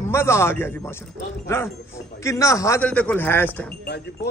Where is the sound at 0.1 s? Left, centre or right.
Centre.